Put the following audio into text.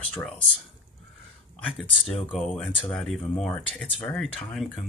Nostrils. I could still go into that even more. It's very time